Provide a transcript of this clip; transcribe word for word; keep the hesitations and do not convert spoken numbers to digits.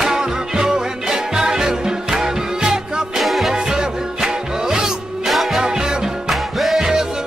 Gonna go and get my Lily, make her feel silly. Ooh, like a Billy. Raise.